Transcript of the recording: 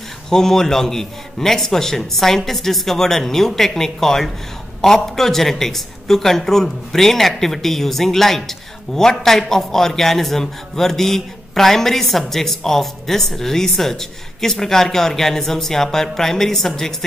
Homo longi. Next question, scientist discovered a new technique called optogenetics to control brain activity using light. What type of organism were the primary subjects of this research? किस प्रकार के organisms यहाँ पर primary subjects थे?